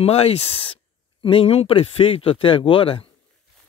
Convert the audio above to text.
Mas nenhum prefeito até agora